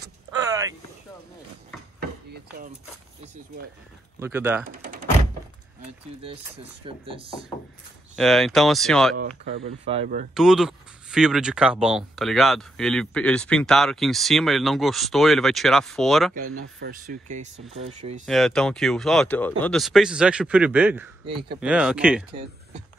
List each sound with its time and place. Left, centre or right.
2.0 s chopping: right
4.2 s speech: centre
4.6 s speech: right
6.8 s speech: right
8.2 s speech: centre
9.7 s speech: right
10.3 s speech: centre
16.8 s speech: right
18.2 s speech: centre